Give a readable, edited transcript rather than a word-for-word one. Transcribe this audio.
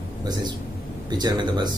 बस इस पिक्चर में तो बस।